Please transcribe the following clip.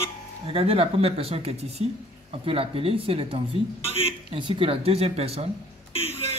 Regardez la première personne qui est ici, on peut l'appeler si elle est en vie, ainsi que la deuxième personne.